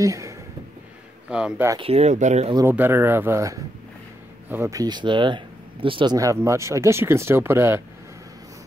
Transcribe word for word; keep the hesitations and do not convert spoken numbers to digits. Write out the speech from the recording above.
Um, back here, better, a little better of a of a piece there. This doesn't have much. I guess you can still put a